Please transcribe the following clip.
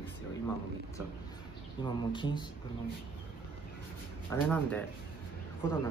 ですよ。今もめっちゃ、今もう禁止、あれなんで、コロナ。